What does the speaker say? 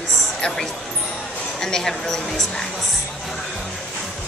Everything. And they have really nice bags.